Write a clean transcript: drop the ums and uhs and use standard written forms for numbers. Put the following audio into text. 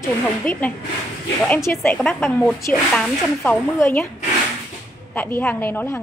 Chồn hồng VIP này. Đó, em chia sẻ các bác bằng 1.860.000 nhé. Tại vì hàng này nó là hàng.